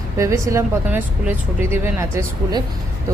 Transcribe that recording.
ভেবেছিলাম প্রথমে স্কুলে ছুটি দেবে নাচের স্কুলে, তো।